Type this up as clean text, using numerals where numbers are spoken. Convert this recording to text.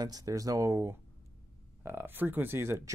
There's no frequencies that